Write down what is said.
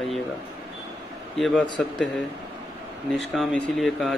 ये बात सत्य है। निष्काम इसीलिए कहा।